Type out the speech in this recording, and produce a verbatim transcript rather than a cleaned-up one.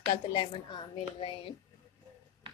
आजकल तो लेमन आम मिल रहे हैं।